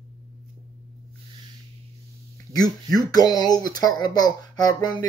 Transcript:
You going over talking about how Run.